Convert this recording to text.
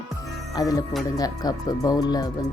அதில் போடுங்க. கப்பு பவுலில் வந்து.